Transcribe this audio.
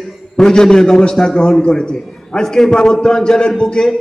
প্রয়োজনীয় ব্যবস্থা গ্রহণ করেছে। আজকে এই পার্বত্য অঞ্চলের বুকে।